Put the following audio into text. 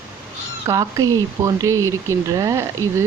காக்கையை போன்றே இருக்கின்ற இது.